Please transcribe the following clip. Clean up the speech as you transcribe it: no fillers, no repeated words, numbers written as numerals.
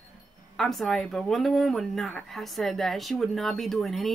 I'm sorry, but Wonder Woman would not have said that. She would not be doing any